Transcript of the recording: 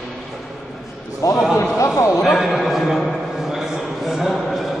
Das war doch wohl ein Treffer, oder?